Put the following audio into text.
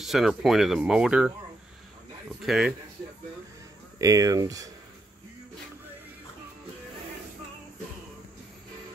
Center point of the motor. Okay, and